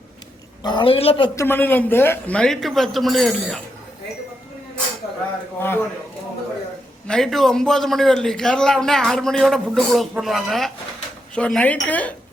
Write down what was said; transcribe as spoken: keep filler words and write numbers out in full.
காலையில் பத்து மணிலேருந்து நைட்டு பத்து மணி வரலையும், நைட்டு ஒம்பது மணி வரலையும். கேரளாவுனே ஆறு மணியோட ஃபுட்டு க்ளோஸ் பண்ணுவாங்க. So night.